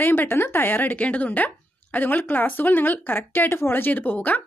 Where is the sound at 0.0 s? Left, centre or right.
Left.